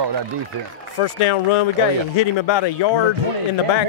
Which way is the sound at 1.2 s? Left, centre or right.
Left.